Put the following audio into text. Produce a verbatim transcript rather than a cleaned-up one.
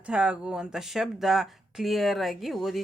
ಆಗುವಂಥ ಶಬ್ದ ಕ್ಲಿಯರಾಗಿ ಓದಿ.